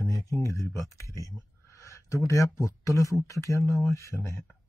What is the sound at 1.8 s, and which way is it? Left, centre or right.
Speech, left.